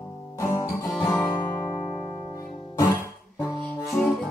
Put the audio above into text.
Tripping.